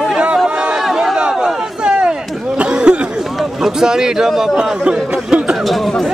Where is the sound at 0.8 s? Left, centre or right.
Centre.